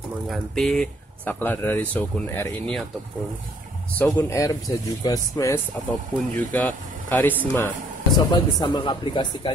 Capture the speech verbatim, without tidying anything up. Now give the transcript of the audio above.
Mengganti saklar dari Shogun R ini, ataupun Shogun R bisa juga Smash ataupun juga Karisma. Sobat bisa mengaplikasikan.